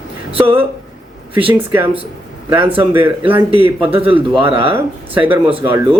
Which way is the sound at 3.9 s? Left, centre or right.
Right.